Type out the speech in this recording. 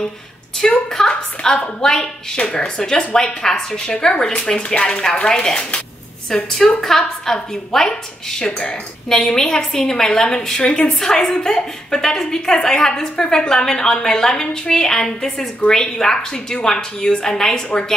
2 cups of white sugar, so just white caster sugar. We're just going to be adding that right in. So 2 cups of the white sugar. Now you may have seen my lemon shrink in size a bit, but that is because I had this perfect lemon on my lemon tree, and this is great. You actually do want to use a nice organic